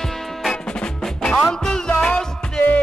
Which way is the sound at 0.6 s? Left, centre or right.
Left.